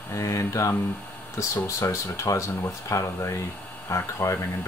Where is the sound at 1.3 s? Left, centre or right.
Left.